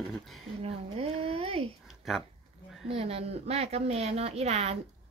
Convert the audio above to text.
พี่น้องเอ้ย ครับ มื้อนั้นมากับแม่เนาะ อีหล่า